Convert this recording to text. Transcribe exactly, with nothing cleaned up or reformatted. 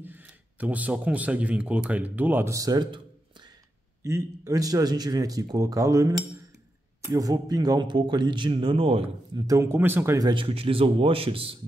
Então você só consegue vir colocar ele do lado certo. E antes de a gente vir aqui colocar a lâmina, eu vou pingar um pouco ali de nano oil. Então, como esse é um canivete que utiliza washers.